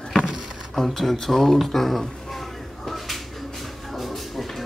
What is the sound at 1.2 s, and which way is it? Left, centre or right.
Speech, centre.